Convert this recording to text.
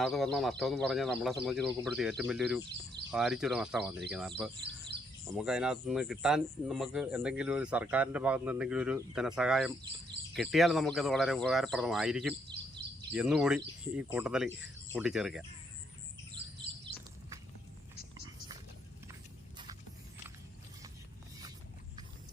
അത് വന്ന നഷ്ടമെന്ന് പറഞ്ഞാൽ നമ്മളെ സംബന്ധിച്ച് നോക്കുമ്പോഴത്തേക്ക് ഏറ്റവും വലിയൊരു ഭാരിച്ചൊരു നഷ്ടമാണ് വന്നിരിക്കുന്നത്. അപ്പോൾ നമുക്കതിനകത്ത് നിന്ന് കിട്ടാൻ നമുക്ക് എന്തെങ്കിലും ഒരു സർക്കാരിന്റെ ഭാഗത്ത് നിന്ന് എന്തെങ്കിലും ഒരു ധനസഹായം കിട്ടിയാൽ നമുക്കത് വളരെ ഉപകാരപ്രദമായിരിക്കും എന്നുകൂടി ഈ കൂട്ടത്തിൽ കൂട്ടിച്ചേർക്കുക.